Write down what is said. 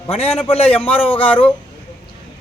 Banaganapalle MRO గారు.